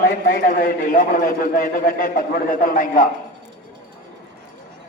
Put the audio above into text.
Line బయట వేయండి, లోపల వేయొద్దు, ఎందుకంటే 13 జతలు ఉన్నాయి ఇంకా.